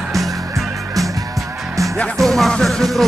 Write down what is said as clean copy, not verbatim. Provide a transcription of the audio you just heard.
Я сумасшедший.